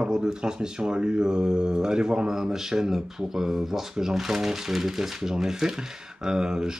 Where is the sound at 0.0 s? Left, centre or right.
Centre.